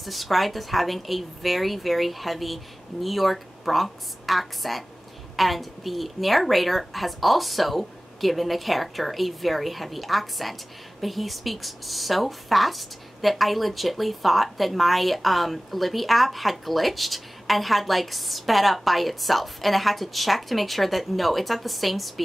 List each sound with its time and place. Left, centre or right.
0.0 s a woman's voice: centre